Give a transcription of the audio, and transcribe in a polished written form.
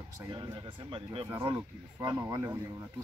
Kusaidia. After all, ukifama wale wenye unatu.